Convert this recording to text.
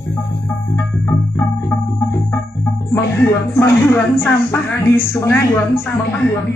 Membuang sampah di sungai, membuang.